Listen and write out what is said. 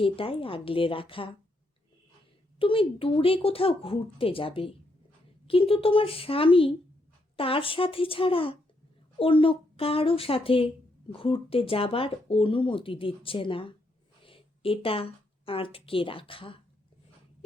সেটাই আগলে রাখা। তুমি দূরে কোথাও ঘুরতে যাবে, কিন্তু তোমার স্বামী তার সাথে ছাড়া অন্য কারো সাথে ঘুরতে যাবার অনুমতি দিচ্ছে না, এটা আটকে রাখা।